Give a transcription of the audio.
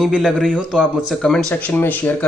भी लग रही हो तो आप मुझसे कमेंट सेक्शन में शेयर कर।